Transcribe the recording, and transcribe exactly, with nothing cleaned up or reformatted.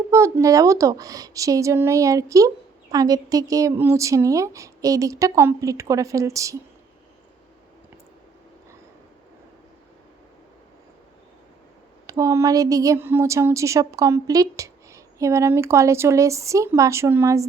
যাবো তো সেই জন্যই আর কি আগের থেকে মুছে নিয়ে এই দিকটা কমপ্লিট করে ফেলছি। তো আমার এদিকে মোছামুছি সব কমপ্লিট। এবার আমি কলে চলে এসেছি বাসন মাজ।